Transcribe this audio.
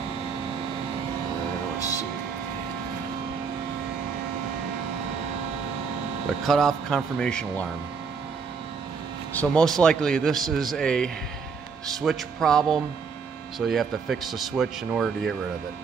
Let's see. The cutoff confirmation alarm. So most likely this is a switch problem, so you have to fix the switch in order to get rid of it.